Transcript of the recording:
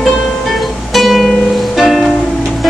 (no speech)